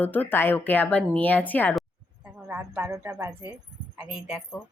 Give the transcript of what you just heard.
তো তাই ওকে আবার নিয়ে আছি। আর এখন রাত 12টা বাজে। আর এই দেখো।